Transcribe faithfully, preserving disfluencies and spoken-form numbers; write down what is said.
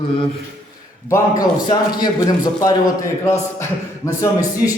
Банка овсянки будемо запарювати якраз на сьоме січня.